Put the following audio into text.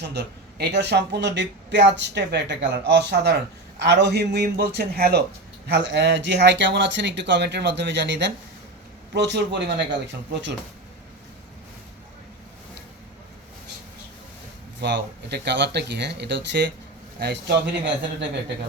সুন্দর। এটা সম্পূর্ণ ডিপ পেঁয়াজ টাইপের একটা কালার, অসাধারণ। আরোহী মুইম বলছেন হ্যালো, জি হাই, কেমন আছেন একটু কমেন্টের মাধ্যমে জানিয়ে দেন। প্রচুর পরিমাণে কালেকশন, প্রচুর। ওয়াও, এটা কালারটা কি? হ্যাঁ, এটা হচ্ছে স্ট্রবেরি ম্যাজেন্টা টাইপের একটা কালার।